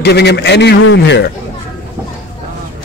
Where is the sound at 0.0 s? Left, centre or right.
Left.